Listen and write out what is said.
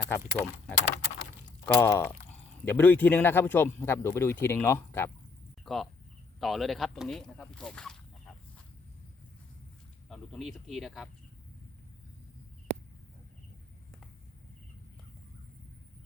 นะครับผู้ชมนะครับ ก็เดี๋ยวไปดูอีกทีนึงนะครับผู้ชมนะครับเดี๋ยวไปดูอีกทีนึงเนาะครับ ก็ ต่อเลยนะครับตรงนี้นะครับผู้ชมนะครับ ลองดูตรงนี้สักทีนะครับ